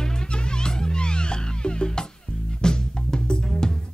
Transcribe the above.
(no speech)